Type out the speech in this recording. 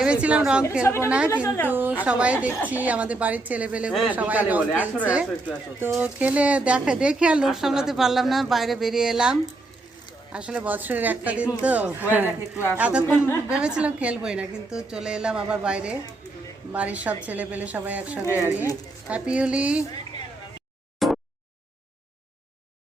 ভেবেছিলাম রং খেলবো না, কিন্তু সবাই দেখছি আমাদের বাড়ির ছেলেপেলেগুলো সবাই রং খেলছে। তো খেলে দেখে আর লোভ সামলাতে পারলাম না, বাইরে বেরিয়ে এলাম। আসলে বছরের একটা দিন তো, এতক্ষণ ভেবেছিলাম খেলবোই না, কিন্তু চলে এলাম আবার বাইরে, বাড়ির সব ছেলেপেলে সবাই একসঙ্গে নিয়ে। হ্যাপি হোলি।